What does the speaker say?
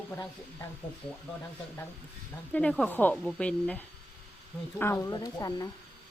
ดัง ดังปัวๆ เนาะ ดัง ดัง ดัง จะได้ขอเคาะบ่เป็นเด้ เอาแล้วได้สันนะ